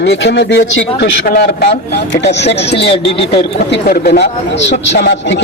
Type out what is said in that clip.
এখানে দিয়েছি একটু সোনার পান, এটা সেক্সিলিয়া ডিডিটের ক্ষতি করবে না। সুৎসামার থেকে।